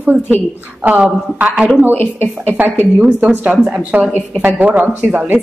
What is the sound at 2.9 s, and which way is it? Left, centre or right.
Speech, right.